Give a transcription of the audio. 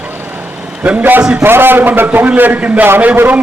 தென்காசி பாராளுமன்ற தொகுதியில் இருக்கின்ற அனைவரும்.